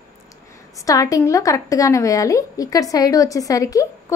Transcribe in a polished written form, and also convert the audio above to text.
స్టార్టింగ్లో కరెక్ట్గానే వేయాలి. ఇక్కడ సైడ్ వచ్చేసరికి.